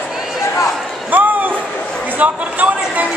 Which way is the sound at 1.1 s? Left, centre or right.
Right.